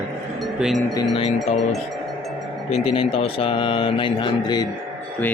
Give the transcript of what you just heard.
29,900.